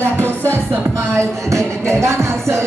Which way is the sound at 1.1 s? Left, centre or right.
Right.